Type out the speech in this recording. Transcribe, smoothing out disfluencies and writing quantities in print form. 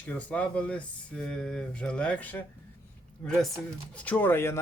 Розслабились, вже легше. Вже вчора я.